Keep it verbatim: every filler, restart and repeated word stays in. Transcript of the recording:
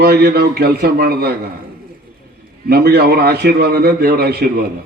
ನಾವು ಕೆಲಸ ಮಾಡಿದಾಗ ನಮಗೆ ಅವರ ಆಶೀರ್ವಾದನೇ ದೇವರ ಆಶೀರ್ವಾದ.